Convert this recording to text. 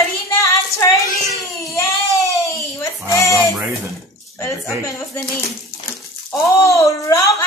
Karina and Charlie! Yay! What's this? Wow, Rum raisin. Let's open. What's the name? Oh, rum.